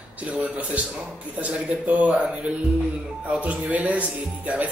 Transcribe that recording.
Sino como el proceso, ¿no? Quizás el arquitecto a otros niveles y cada vez.